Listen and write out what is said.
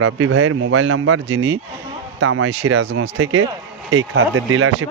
রাব্বি ভাইয়ের mobile number, যিনি তামাই সিরাজগঞ্জ থেকে এই খাদ্যের ডিলারশিপ।